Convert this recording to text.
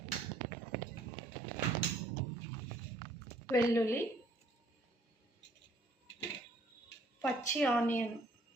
వెల్లుల్లి, పచ్చి ఆనియన్.